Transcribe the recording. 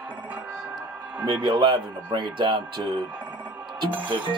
Maybe 11 will bring it down to 250.